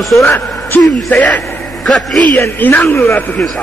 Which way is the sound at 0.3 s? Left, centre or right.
Left.